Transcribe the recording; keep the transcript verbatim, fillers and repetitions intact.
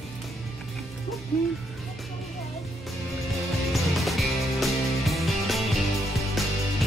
(no speech)